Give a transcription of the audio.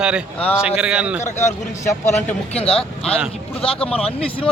శంకర్ గారి గురించి చెప్పాలంటే ముఖ్యంగా ఆయనకి ఇప్పుడు దాకా మనం అన్ని సినిమాలు.